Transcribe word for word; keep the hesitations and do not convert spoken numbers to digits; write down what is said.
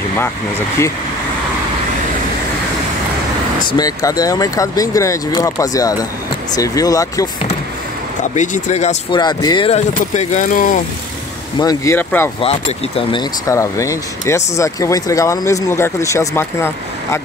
De máquinas aqui. Esse mercado é um mercado bem grande, viu, rapaziada? Você viu lá que eu acabei de entregar as furadeiras, já tô pegando mangueira pra V A P aqui também, que os caras vendem. Essas aqui eu vou entregar lá no mesmo lugar que eu deixei as máquinas.